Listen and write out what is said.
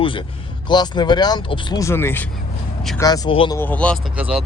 Друзі, класний варіант, обслужений. Чекає свого нового власника за.